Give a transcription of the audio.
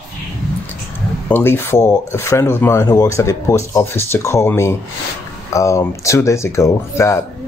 Only for a friend of mine who works at the post office to call me 2 days ago that